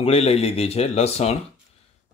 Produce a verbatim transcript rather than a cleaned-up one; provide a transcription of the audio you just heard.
ડુંગળી લઈ લીધી છે, લસણ.